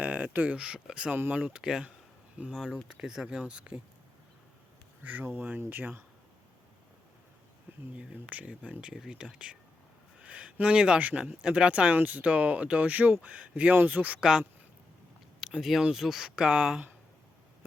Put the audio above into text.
Tu już są malutkie, malutkie zawiązki żołędzia. Nie wiem, czy je będzie widać. No nieważne. Wracając do ziół, wiązówka.